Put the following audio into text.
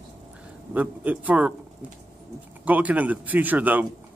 But for looking in the future, though,